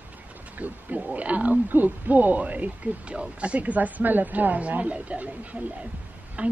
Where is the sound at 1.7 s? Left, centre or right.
Right.